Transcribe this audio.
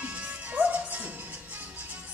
Okay.